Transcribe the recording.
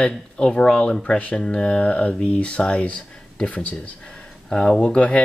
Overall impression of the size differences. We'll go ahead.